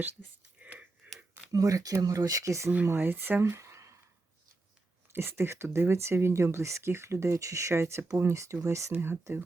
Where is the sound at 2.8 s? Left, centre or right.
Right.